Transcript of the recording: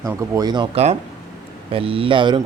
നമുക്ക് പോയി നോക്കാം. എല്ലാവരും.